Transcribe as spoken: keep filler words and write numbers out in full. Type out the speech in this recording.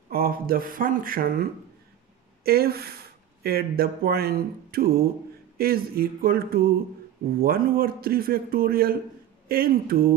of the function f at the point two is equal to one over three factorial into.